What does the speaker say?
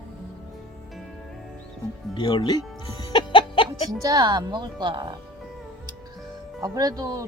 Really? 아, 진짜 안 먹을 거야. 아, 그래도.